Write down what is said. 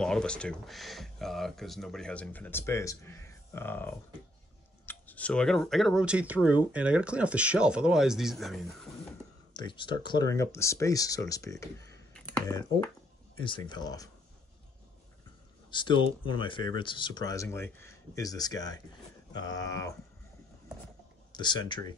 A lot of us do, because nobody has infinite space. So I gotta rotate through, and I gotta clean off the shelf. Otherwise, these, I mean, they start cluttering up the space, so to speak. And oh, his thing fell off. Still one of my favorites, surprisingly, is this guy, the Sentry.